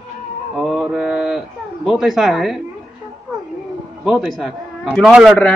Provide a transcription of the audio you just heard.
और बहुत ऐसा है, बहुत ऐसा है। चुनाव लड़ रहे हैं।